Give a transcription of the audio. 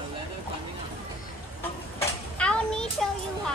I need to show you how.